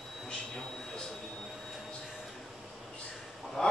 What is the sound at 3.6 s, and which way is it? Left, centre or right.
Fowl, centre.